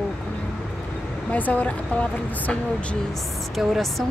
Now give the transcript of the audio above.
Né? Mas a palavra do Senhor diz que a oração